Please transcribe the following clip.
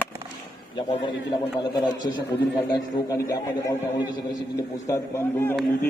या बॉलवर देखील आपण पाहिलं तर अक्षरशः खोदून काढला स्ट्रोक आणि गॅपमध्ये बॉल ट्रॅव्हल होतो, क्षेत्ररक्षक तिथे पोहोचतात, पण 2 रन मिळतील.